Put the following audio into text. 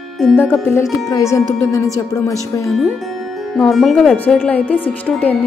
ఇందాక పిల్లలకి ప్రైస్ ఎంత ఉంటుందని చెప్పడం మర్చిపోయాను. నార్మల్గా వెబ్సైట్లో అయితే 6 to 10.